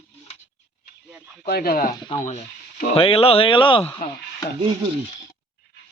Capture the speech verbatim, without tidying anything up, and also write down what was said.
কয় টাকা কাম হলো? হয়ে গেল, হয়ে গেল। দুই কুড়ি।